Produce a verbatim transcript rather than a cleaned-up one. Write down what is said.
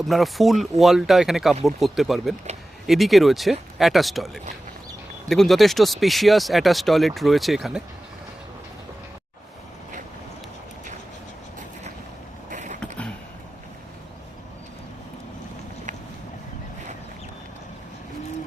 আপনারা ফুল ওয়ালটা এখানে কাপবোর্ড করতে পারবেন। এদিকে রয়েছে অ্যাটাচ টয়লেট। দেখুন, যথেষ্ট spacious attach toilet রয়েছে এখানে।